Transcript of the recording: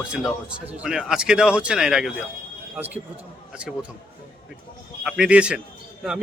Vaccine দেওয়া হচ্ছে, মানে আজকে দেওয়া হচ্ছে না এর আগে দেওয়া? আজকে প্রথম। আজকে প্রথম। আপনি দিয়েছেন? না, আমি।